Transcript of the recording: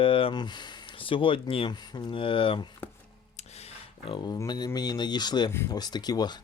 Сьогодні мені надійшли ось такі.